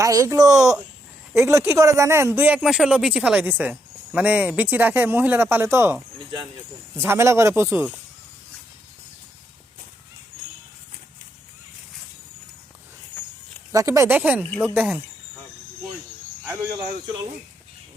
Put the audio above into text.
এগুলো এগুলো কি করে জানেন, 2-1 মাস হলো বিচি ফেলাই দিছে, মানে বিচি রাখে, মহিলারা পালে তো ঝামেলা করে প্রচুর। রাকিব ভাই দেখেন, লোক দেখেন।